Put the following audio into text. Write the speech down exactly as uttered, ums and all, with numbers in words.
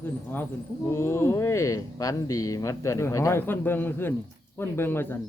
ขึ้นหอขึ้น โอ้ยฝันดีหมดตัว เออหอย นี้พ่อจ้ำ คนเบิงมันขึ้นนี่คนเบิงว่าซั่น